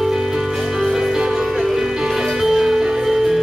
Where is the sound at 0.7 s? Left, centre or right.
Centre.